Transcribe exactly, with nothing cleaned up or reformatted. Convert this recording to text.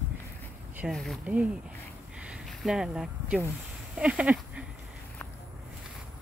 ชาลลี่ น่ารักจุง